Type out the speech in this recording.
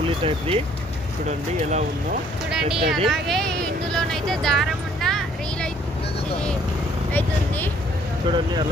టైప్ది చూడండి ఎలా ఉందో. చూడండి, పెద్దది. అలాగే ఇందులోనైతే దారం ఉన్న రీల్ అవుతుంది. చూడండి.